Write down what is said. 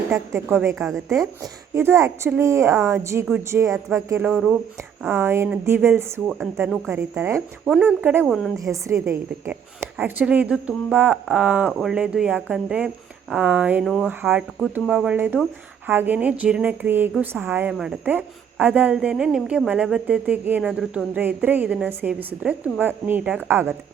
ನೀಟಾಗಿ ತೆಕ್ಕೋಬೇಕಾಗತ್ತೆ. ಇದು ಆ್ಯಕ್ಚುಲಿ ಜೀಗುಜ್ಜೆ ಅಥವಾ ಕೆಲವರು ಏನು ದಿವೆಲ್ಸು ಅಂತಲೂ ಕರೀತಾರೆ. ಒಂದೊಂದು ಕಡೆ ಒಂದೊಂದು ಹೆಸರಿದೆ ಇದಕ್ಕೆ. ಆ್ಯಕ್ಚುಲಿ ಇದು ತುಂಬ ಒಳ್ಳೆಯದು, ಯಾಕಂದರೆ ಏನು ಹಾರ್ಟ್ಗೂ ತುಂಬ ಒಳ್ಳೆಯದು, ಹಾಗೆಯೇ ಜೀರ್ಣಕ್ರಿಯೆಗೂ ಸಹಾಯ ಮಾಡುತ್ತೆ. ಅದಲ್ಲದೆ ನಿಮಗೆ ಮಲಬದ್ಧತೆಗೆ ಏನಾದರೂ ತೊಂದರೆ ಇದ್ದರೆ ಇದನ್ನು ಸೇವಿಸಿದ್ರೆ ತುಂಬ ನೀಟಾಗಿ ಆಗುತ್ತೆ.